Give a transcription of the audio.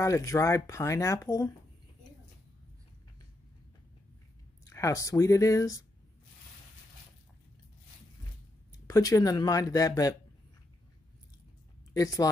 A dried pineapple. How sweet it is. Put you in the mind of that, but it's